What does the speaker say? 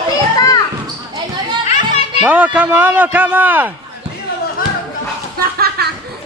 Vamos, cama, vamos, cama.